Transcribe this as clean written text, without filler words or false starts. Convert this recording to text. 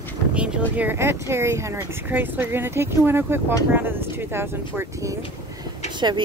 Angel here at Terry Henricks Chrysler. Going to take you on a quick walk around of this 2014 Chevy